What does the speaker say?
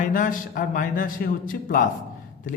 Minus আর মাইনাসে হচ্ছে plus, তাহলে।